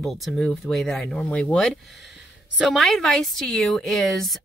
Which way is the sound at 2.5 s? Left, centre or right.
Centre.